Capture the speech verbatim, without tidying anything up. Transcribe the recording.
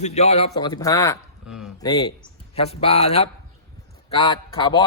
สุดยอดครับ สองพันสิบห้า อืม นี่ crash bar นะครับ การ์ดคาร์บอน